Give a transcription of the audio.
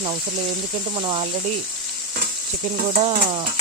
అవసరం లేదు, ఎందుకంటే మనం ఆల్రెడీ చికెన్ కూడా.